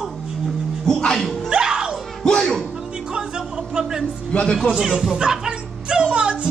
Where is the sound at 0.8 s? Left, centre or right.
Centre.